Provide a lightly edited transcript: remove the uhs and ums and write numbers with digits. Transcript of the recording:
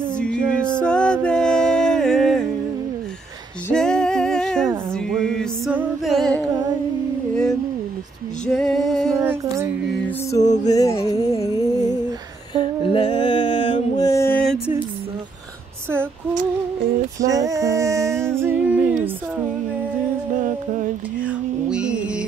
Jezi sove, Jezi sove, Jezi sove. Lè mwen te san sekou, Jezi sove. Wi.